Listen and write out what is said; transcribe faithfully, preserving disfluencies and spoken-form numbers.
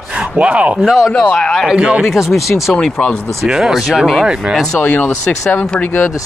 Wow. No, no, I, I Okay. no, because we've seen so many problems with the six fours. You know what I Yes, you're mean? right, man. And so, you know, the six seven pretty good, the